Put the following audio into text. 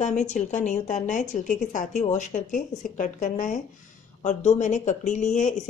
हमें छिलका नहीं उतारना है, छिलके के साथ ही वॉश करके इसे कट करना है। और 2 मैंने ककड़ी ली है, इसे।